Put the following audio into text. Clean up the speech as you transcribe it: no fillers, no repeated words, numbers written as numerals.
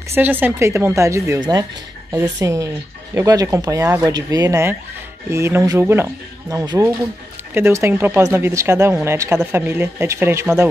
Que seja sempre feita a vontade de Deus, né? Mas assim, eu gosto de acompanhar, gosto de ver, né? E não julgo, não. Não julgo, porque Deus tem um propósito na vida de cada um, né? De cada família, é diferente uma da outra.